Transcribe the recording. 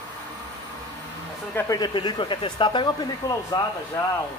Se você não quer perder película, quer testar, pega uma película usada já, um